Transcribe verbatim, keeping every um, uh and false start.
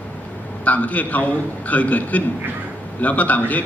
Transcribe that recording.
ต่างประเทศเขาเคยเกิดขึ้น แล้วก็ต่างประเทศ